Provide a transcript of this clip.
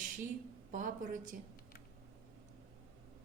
Папороті.